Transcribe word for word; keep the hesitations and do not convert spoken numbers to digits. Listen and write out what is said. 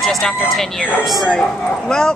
Just after ten years. Right. Well,